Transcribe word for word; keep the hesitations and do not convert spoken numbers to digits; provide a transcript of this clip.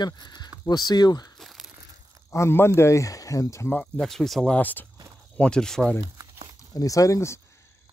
We'll see you on Monday, and tomorrow, next week's the last Haunted Friday. Any sightings?